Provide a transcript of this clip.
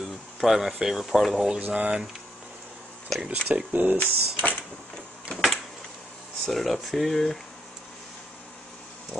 Probably my favorite part of the whole design. So I can just take this, set it up here.